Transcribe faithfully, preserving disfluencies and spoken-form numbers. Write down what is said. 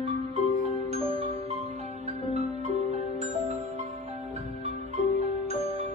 (no speech)